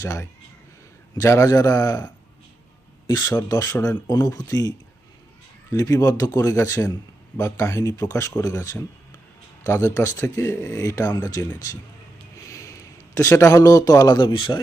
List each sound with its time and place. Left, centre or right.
0.0 s speech: left
3.1 s speech: left
5.7 s speech: left
12.5 s a sound: left
14.2 s a man's voice: left